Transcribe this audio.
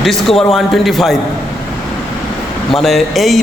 Discover 125, মানে এই।